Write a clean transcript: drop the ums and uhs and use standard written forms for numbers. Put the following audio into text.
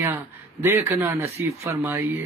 देखना नसीब फरमाइए।